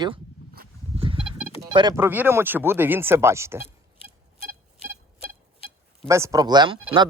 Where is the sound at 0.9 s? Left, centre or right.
Right.